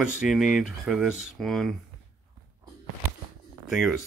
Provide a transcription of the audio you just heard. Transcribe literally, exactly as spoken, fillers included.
How much do you need for this one? I think it was.